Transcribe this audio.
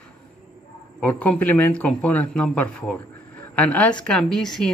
Or complement component number 4. And as can be seen